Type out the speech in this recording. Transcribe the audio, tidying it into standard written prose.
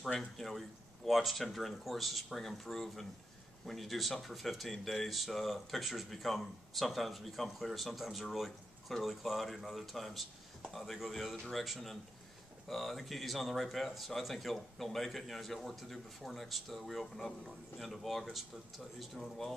Spring, you know, we watched him during the course of spring improve, and when you do something for 15 days, pictures sometimes become clear, sometimes they're really clearly cloudy, and other times they go the other direction. And I think he's on the right path, so I think he'll make it. You know, he's got work to do before next we open up in the end of August, but he's doing well.